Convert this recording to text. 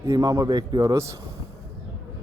İmamı bekliyoruz.